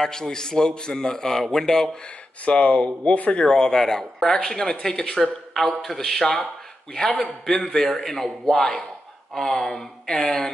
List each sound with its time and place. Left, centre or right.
0.0 s a man's voice: centre
2.4 s a man's voice: left; by 6.4 s centre
7.1 s speech: left
7.4 s a man's voice: centre